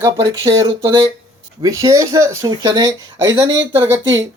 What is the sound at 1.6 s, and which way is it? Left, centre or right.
Speech, centre.